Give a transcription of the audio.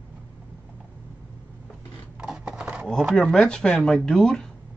Well, hope you're a Mets fan, my dude.